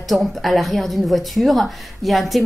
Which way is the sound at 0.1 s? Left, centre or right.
Centre.